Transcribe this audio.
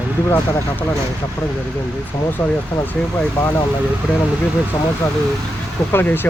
విధివ్రాత అనే కథలను చెప్పడం జరిగింది. సమోసాలు చేస్తున్న సేపు అవి బాగానే ఉన్నాయి. ఎప్పుడైనా మిగిలిపోయిన సమోసాలు కుక్కలకు వేసే.